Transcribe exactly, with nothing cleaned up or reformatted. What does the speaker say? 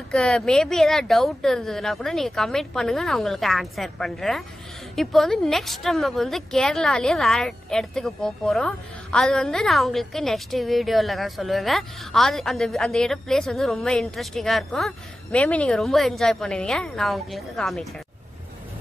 Maybe ஏதாவது doubt இருந்ததுன்னா கூட நீங்கள் கமெண்ட் பண்ணுங்கள், நான் உங்களுக்கு ஆன்சர் பண்ணுறேன். இப்போ வந்து நெக்ஸ்ட் நம்ம வந்து கேரளாலேயே வேறு இடத்துக்கு போக போகிறோம். அது வந்து நான் உங்களுக்கு நெக்ஸ்ட் வீடியோவில் தான் சொல்லுவேங்க. அது அந்த அந்த இடம் பிளேஸ் வந்து ரொம்ப இன்ட்ரெஸ்டிங்காக இருக்கும். மேபி நீங்கள் ரொம்ப என்ஜாய் பண்ணுவீங்க. நான் உங்களுக்கு காமிக்கிறேன்.